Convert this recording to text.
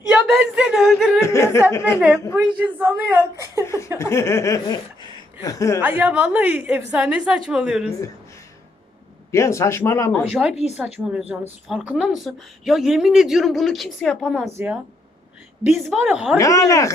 Ya ben seni öldürürüm ya sen beni. Bu işin sonu yok. Ay ya vallahi efsane saçmalıyoruz. Ben saçmalamıyorum. Acayip iyi saçmalıyoruz yalnız. Farkında mısın? Ya yemin ediyorum bunu kimse yapamaz ya. Biz var ya harbiden. Ne alaka?